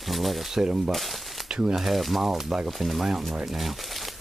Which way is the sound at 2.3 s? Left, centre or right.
Centre.